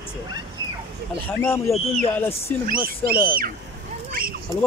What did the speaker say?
الحمام يدل على السلم والسلام.